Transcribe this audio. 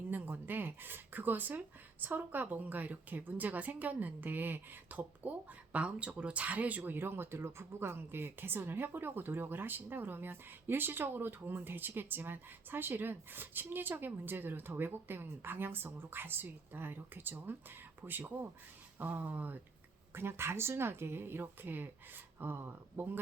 있는 건데 그것을 서로가 뭔가 이렇게 문제가 생겼는데 덮고 마음적으로 잘해주고 이런 것들로 부부관계 개선을 해보려고 노력을 하신다 그러면 일시적으로 도움은 되시겠지만 사실은 심리적인 문제들은 더 왜곡된 방향성으로 갈 수 있다, 이렇게 좀 보시고 그냥 단순하게 이렇게 뭔가.